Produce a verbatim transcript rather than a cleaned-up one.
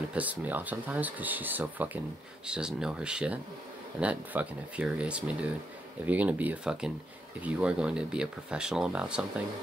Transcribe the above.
It pisses me off sometimes because she's so fucking, she doesn't know her shit. And that fucking infuriates me, dude. If you're gonna be a fucking, if you are going to be a professional about something,